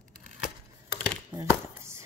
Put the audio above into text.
There's this.